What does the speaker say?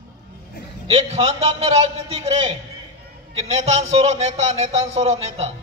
एक खानदान में राजनीति करे कि नेता सोरो नेता, नेता सोरो नेता।